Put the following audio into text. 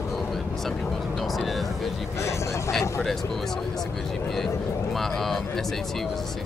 School, but some people don't see that as a good GPA, but for that school, it's a good GPA. My SAT was a